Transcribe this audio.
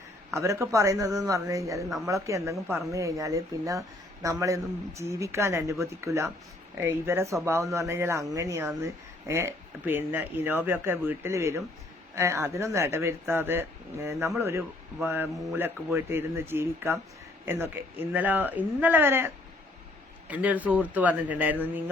അവരൊക്കെ പറയുന്നത് എന്ന് പറഞ്ഞു കഴിഞ്ഞാൽ നമ്മളൊക്കെ എന്തെങ്കിലും പറഞ്ഞു കഴിഞ്ഞാൽ പിന്നെ നമ്മളെയൊന്നും ജീവിക്കാൻ അനുവദിക്കില്ല, ഇവരെ സ്വഭാവം എന്ന് പറഞ്ഞു കഴിഞ്ഞാൽ അങ്ങനെയാന്ന്. പിന്നെ ഇനോവയൊക്കെ വീട്ടിൽ വരും, അതിനൊന്നും ഇടവരുത്താതെ നമ്മളൊരു മൂലക്ക് പോയിട്ട് ഇരുന്ന് ജീവിക്കാം എന്നൊക്കെ. ഇന്നലെ വരെ എന്റെ ഒരു സുഹൃത്ത് പറഞ്ഞിട്ടുണ്ടായിരുന്നു, നിങ്ങൾ.